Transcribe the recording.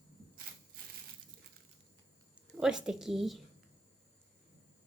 Ось такий.